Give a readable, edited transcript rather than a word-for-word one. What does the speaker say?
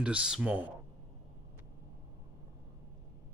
Small.